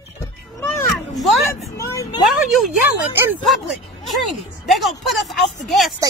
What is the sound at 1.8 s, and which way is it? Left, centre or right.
Vehicle, centre.